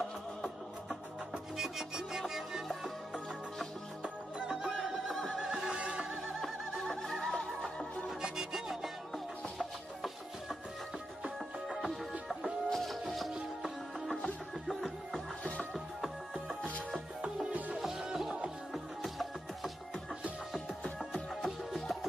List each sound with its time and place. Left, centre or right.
1.6 s music: centre
4.0 s music: centre
4.6 s music: centre
5.4 s neigh: centre
5.8 s music: right
6.4 s a sound: centre
7.2 s music: centre
9.1 s music: centre
11.7 s music: centre
14.7 s music: centre
17.5 s music: right
18.0 s music: centre
18.7 s music: centre